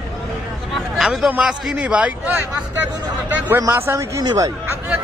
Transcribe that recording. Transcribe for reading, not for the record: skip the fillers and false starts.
আমি তো মাছ কিনি ভাই, ওই মাছ আমি কিনি ভাই।